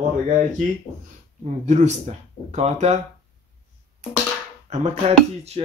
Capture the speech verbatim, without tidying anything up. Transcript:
ڕێگایەکی دروستە. کەواتە ئەمە کاتی چیە؟